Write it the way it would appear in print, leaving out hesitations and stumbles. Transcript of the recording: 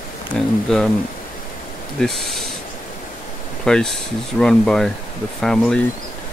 And this place is run by the family.